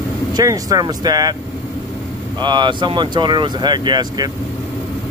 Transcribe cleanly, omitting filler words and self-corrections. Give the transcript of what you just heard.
Change thermostat. Someone told her it was a head gasket.